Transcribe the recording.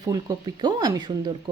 ফুলকপিকেও আমি সুন্দর।